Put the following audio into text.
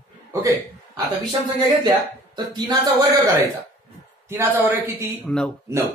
Okay, आता विषम संख्या घेतल्या तर तीनाचा वर्ग करायचा. तीनाचा वर्ग किती? 9. 9.